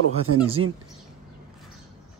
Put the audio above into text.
ثاني زين.